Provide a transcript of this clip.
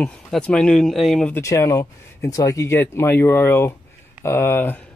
That's my new name of the channel until I can get my URL.